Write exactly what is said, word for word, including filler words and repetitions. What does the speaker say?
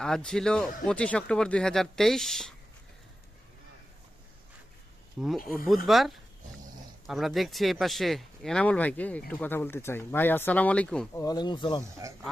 আজ ছিল পঁচিশ অক্টোবর দুই হাজার তেইশ বুধবার। আমরা দেখছি এই পাশে এনামুল ভাইকে, একটু কথা বলতে চাই। ভাই, আসসালামু আলাইকুম। ওয়ালাইকুম সালাম।